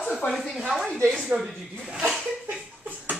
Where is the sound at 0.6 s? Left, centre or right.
Centre.